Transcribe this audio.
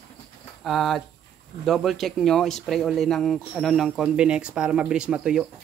At double check nyo, spray ulit ng Convenex para mabilis matuyo.